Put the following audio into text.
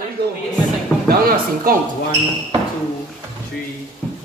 Down now, sing count. 1, 2, 3.